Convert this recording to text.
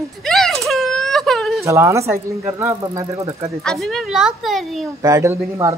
चलाना साइकिलिंग करना, अब मैं तेरे को धक्का देता हूँ। अभी मैं व्लॉग कर रही हूँ। पैडल भी नहीं मारना।